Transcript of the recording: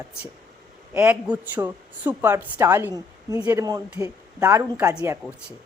একগুচ্ছ super Sterling নিজের মধ্যে দারুণ কাজিয়া করছে।